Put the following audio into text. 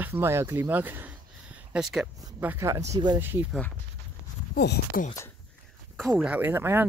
My ugly mug. Let's get back out and see where the sheep are. Oh God, cold out here that my hand.